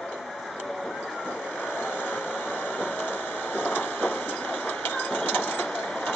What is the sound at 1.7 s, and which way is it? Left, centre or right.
Vehicle, left.